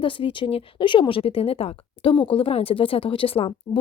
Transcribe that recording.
Досвідчені, ну що може піти не так? Тому, коли вранці 20-го числа.